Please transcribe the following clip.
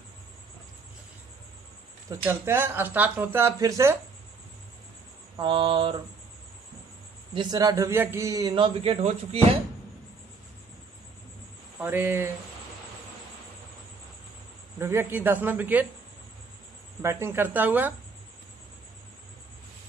तो चलते हैं, स्टार्ट होता है फिर से। और जिस तरह ढोबिया की 9 विकेट हो चुकी है और ये ढोबिया की 10वां विकेट बैटिंग करता हुआ।